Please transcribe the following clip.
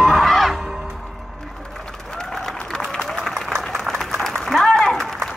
直れ。